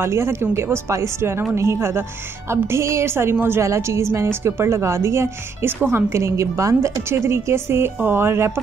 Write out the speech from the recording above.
लिया था क्योंकि वो स्पाइस जो है ना वो नहीं खाता। अब ढेर सारी मोज़रेला चीज़ मैंने इसके ऊपर लगा दी है। इसको हम करेंगे बंद अच्छे तरीके से और रैप।